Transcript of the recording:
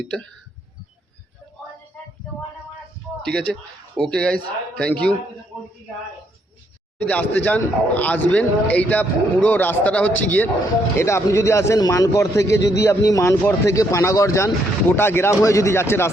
ঠিক আছে, okay guys, thank you. যদি আসতে চান আসবেন। এইটা পুরো রাস্তাটা হচ্ছে গিয়ে, এটা আপনি যদি আসেন মানকর থেকে, যদি আপনি মানকর থেকে পানাগড় যান, গোটা গ্রাম হয়ে যদি যাচ্ছে রাস্তা।